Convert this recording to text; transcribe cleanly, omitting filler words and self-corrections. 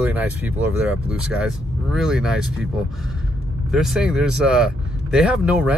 Really nice people over there at Blue Skies. Really nice people. They're saying they have no rent.